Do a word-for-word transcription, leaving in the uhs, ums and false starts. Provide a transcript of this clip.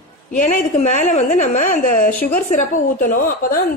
ஏன்னா இதுக்கு மேலே வந்து நம்ம அந்த சுகர் சிரப்பை ஊற்றணும். அப்போதான்.